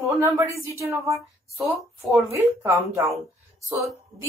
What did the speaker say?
No number is written over, so 4 will come down. So